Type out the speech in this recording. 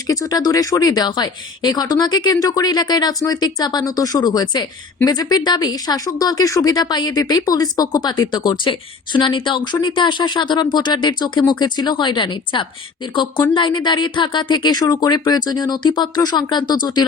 কিছুটা দূরে সরিয়ে দেওয়া হয়। এই ঘটনাকে কেন্দ্র করে এলাকায় রাজনৈতিক চাপানুতো শুরু হয়েছে। বিজেপির দাবি, শাসক দলকে সুবিধা পাইয়ে দিতেই পুলিশ পক্ষপাতিত্ব করছে। শুনানিতে অংশ নিতে আসা সাধারণ ভোটারদের চোখে মুখে ছিল হয়রানির ছাপ। দীর্ঘক্ষণ লাইনে দাঁড়িয়ে থাকা থেকে শুরু করে প্রয়োজনীয় নথিপত্র সংক্রান্ত জটিল।